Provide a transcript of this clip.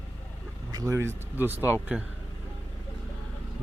Можливість доставки.